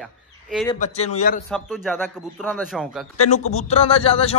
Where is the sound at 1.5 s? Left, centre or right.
Centre.